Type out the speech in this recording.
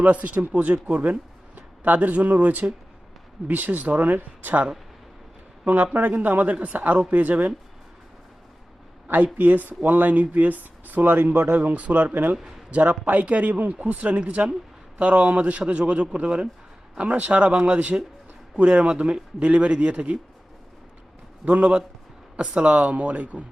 Solar system project করবেন, তাদের জন্য রয়েছে বিশেষ ধরনের ছাড়। এবং আপনারা কিন্তু আমাদের কাছে আরও পেয়ে যাবেন IPS, online UPS, solar inverter এবং সোলার প্যানেল। যারা পাইকারি এবং খুচরা নিতে চান, তারাও আমাদের সাথে যোগাযোগ করতে পারেন। আমরা সারা বাংলাদেশে কুরিয়ারের মাধ্যমে ডেলিভারি দিয়ে থাকি। ধন্যবাদ। আসসালামু আলাইকুম।